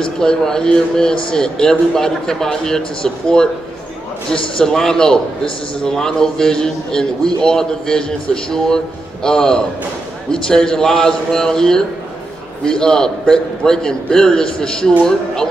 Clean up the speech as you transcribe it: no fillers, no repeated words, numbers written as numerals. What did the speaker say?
This play right here, man, seeing everybody come out here to support just Solano. This is a Solano vision, and we are the vision for sure. We changing lives around here. We breaking barriers for sure. I